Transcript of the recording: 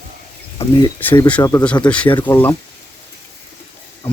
আমি সেই বিষয়ে আপনাদের সাথে শেয়ার করলাম।